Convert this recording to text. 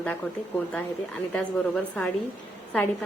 दाखवते कोणतं आहे ते. आणि त्याचबरोबर साडी पण.